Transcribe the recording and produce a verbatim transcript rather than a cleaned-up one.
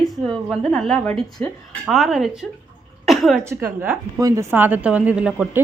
வந்து நல்லா வடித்து ஆற வச்சு வச்சுக்கோங்க. இப்போ இந்த சாதத்தை வந்து இதில் கொட்டி.